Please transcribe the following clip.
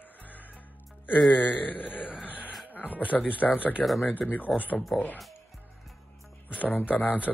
E a questa distanza chiaramente mi costa un po' questa lontananza.